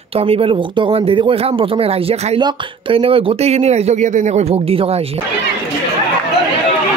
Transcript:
তো আমি বাৰু ভোগটো অকণমান দেৰিকৈ খাম, প্ৰথমে ৰাইজে খাই লওক। তো এনেকৈ গোটেইখিনি ৰাইজক ইয়াত এনেকৈ ভোগ দি থকা হৈছে।